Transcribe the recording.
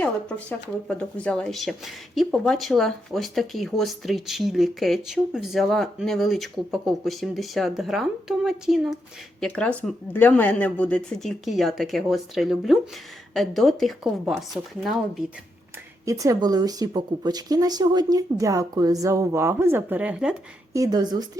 Але про всяк випадок взяла ще. І побачила ось такий гострий чилі кетчуп. Взяла невеличку упаковку 70 грам томатіно. Якраз для мене буде, це тільки я таке гостре люблю, до тих ковбасок на обід. І це були усі покупочки на сьогодні. Дякую за увагу, за перегляд і до зустрічі.